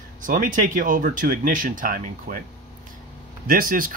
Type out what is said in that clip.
So let me take you over to ignition timing quick. This is